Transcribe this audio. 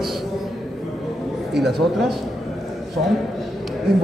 Y las otras son.